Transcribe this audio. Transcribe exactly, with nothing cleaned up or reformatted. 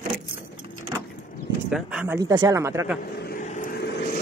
Ahí está. Ah, maldita sea la matraca.